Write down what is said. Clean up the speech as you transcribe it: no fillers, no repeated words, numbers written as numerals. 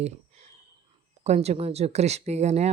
కొంచెం కొంచెం క్రిస్పీగానే.